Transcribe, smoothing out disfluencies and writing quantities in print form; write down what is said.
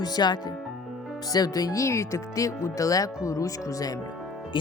Взяти псевдонім і втекти у далеку руську землю.